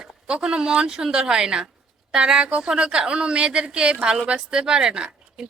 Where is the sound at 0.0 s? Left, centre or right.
Centre.